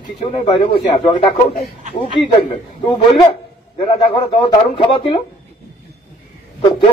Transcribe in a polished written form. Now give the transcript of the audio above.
কিছু নেই, বাইরে বসে আছে, ওকে ডাকো, ও কি দেখবে? তো ও বলবে যে রাজা ঘরে দারুণ খাবার দিল। তো।